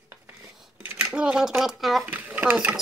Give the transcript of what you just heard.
Then we're going to connect our on switch.